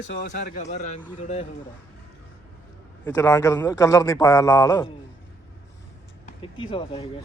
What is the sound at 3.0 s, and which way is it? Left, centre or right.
A man's voice, centre.